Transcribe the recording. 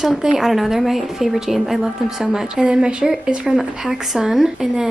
Something, I don't know, they're my favorite jeans. I love them so much. And then my shirt is from PacSun, and then